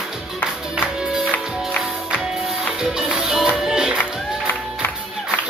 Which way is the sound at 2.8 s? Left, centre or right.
Centre.